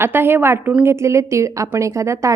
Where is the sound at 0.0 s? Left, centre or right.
Right.